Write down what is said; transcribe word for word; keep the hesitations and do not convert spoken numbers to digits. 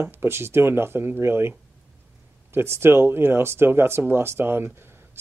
But she's doing nothing really. It's still, you know, still got some rust on.